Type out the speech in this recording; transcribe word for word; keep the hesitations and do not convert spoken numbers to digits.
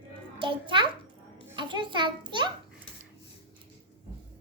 এই স্বাদ, এত স্বাদ।